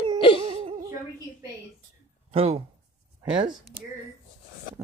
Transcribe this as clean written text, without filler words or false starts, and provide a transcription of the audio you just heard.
Show me cute face. Who? His? Yours.